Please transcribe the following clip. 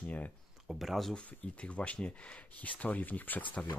Obrazów i tych właśnie historii w nich przedstawionych.